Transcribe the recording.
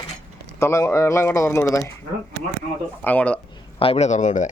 വെള്ളം അങ്ങോട്ട് തുറന്നു വിടുന്നേ? അങ്ങോട്ട്. ആ, ഇവിടെ തുറന്നു വിടുന്നേ.